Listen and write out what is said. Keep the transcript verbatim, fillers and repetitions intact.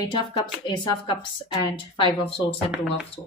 Eight of Cups, Ace of Cups and Five of Swords and Two of Swords.